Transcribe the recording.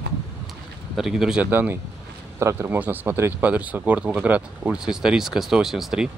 Дорогие друзья, данный трактор можно смотреть по адресу город Волгоград, улица Историческая, 183.